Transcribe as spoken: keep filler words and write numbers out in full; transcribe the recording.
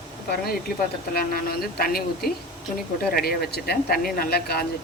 பாருங்கள், இட்லி பாத்திரத்தில் நான் வந்து தண்ணி ஊற்றி துணி போட்டு ரெடியாக வச்சுட்டேன். தண்ணி நல்லா காஞ்சி.